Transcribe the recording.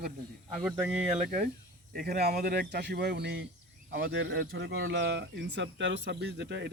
আগরডাঙ্গি এলাকায়। এখানে আমাদের এক চাষি ভাই, উনি আমাদের ছোট করলা ইনসাফ 1326 যেটা, এটা।